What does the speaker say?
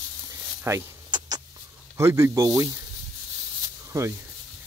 Hey. Hey, big boy. Hey.